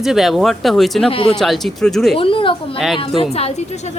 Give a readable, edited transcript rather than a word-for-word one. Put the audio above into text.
যে ব্যবহারটা হয়েছে না পুরো চালচিত্র জুড়ে অন্যরকম, মানে একদম। আমরা চালচিত্র।